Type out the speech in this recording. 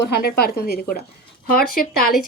400 పడుతుంది ఇది కూడా. హార్ట్ షేప్ తాళి.